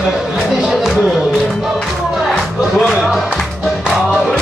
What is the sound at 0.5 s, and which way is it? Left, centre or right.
Music, centre.